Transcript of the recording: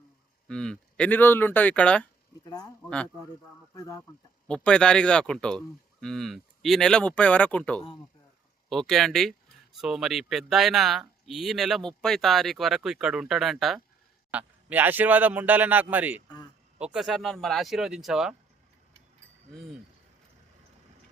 ఎన్ని రోజులు ఉంటావు ఇక్కడ? ఇక్కడ 1వ తారీఖు 30 దాకా ఉంటా. 30 తారీఖు దాకా ఉంటావు. ఈ నెల 30 వరకు ఉంటావు. 30 వరకు. ఓకే అండి. సో మరి పెద్ద ఆయన ఈ నెల 30 తారీఖు వరకు ఇక్కడ ఉంటాడంట. మీ ఆశీర్వాదం ఉండాలి నాకు మరి. ఒక్కసారి నన్ను మరి ఆశీర్వదించవా?